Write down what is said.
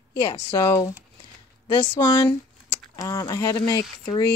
Yeah, so this one, I had to make 3